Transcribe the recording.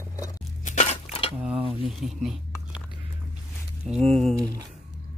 វ៉ាវនេះនេះនេះអូ។